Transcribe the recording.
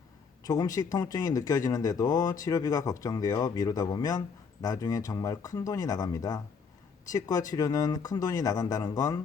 조금씩 통증이 느껴지는데도 치료비가 걱정되어 미루다 보면 나중에 정말 큰 돈이 나갑니다. 치과 치료는 큰 돈이 나간다는 건